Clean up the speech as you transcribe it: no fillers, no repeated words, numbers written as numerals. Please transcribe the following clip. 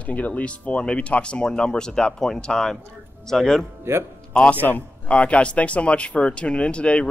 Can get at least 4 and maybe talk some more numbers at that point in time. Sound good? Yep. Awesome. All right, guys, thanks so much for tuning in today.